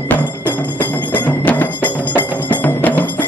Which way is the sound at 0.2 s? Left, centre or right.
Left.